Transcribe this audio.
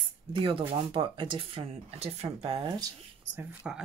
The other one, but a different bird. So we've got